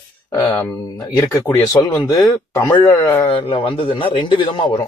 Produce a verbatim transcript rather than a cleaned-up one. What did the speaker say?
ஆம், இருக்கக்கூடிய சொல் வந்து தமிழ்ல வந்ததுன்னா ரெண்டு விதமா வரும்.